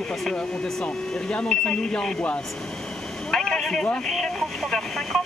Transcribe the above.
Parce qu'on descend. Et regarde en dessous de nous, il y a Amboise. Tu vois? Transpondeur 50.